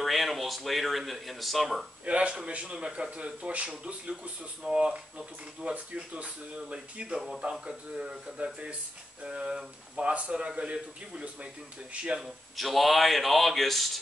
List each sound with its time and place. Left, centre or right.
0.0 s speech: centre
2.0 s speech: right
4.6 s speech: centre
5.6 s speech: right
10.0 s speech: right
12.2 s speech: centre